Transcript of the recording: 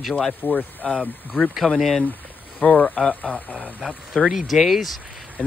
July 4th group coming in for about 30 days. And